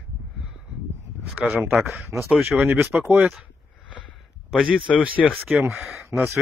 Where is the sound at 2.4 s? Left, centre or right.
Right.